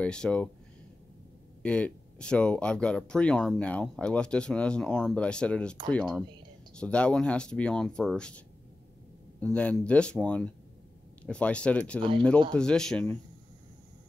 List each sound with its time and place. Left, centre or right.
0.0 s speech: centre
1.6 s speech: centre
9.4 s speech: centre